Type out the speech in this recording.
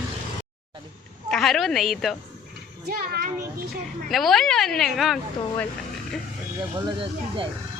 હારું ને ઈ તો. જો આની ટી-શર્ટમાં. ને બોલો ને કાંક તો બોલ. ભલે તો જાય.